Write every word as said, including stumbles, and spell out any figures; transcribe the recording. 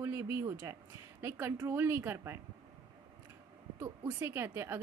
भी हो जाए, लाइक कंट्रोल नहीं कर पाए, तो उसे कहते हैं।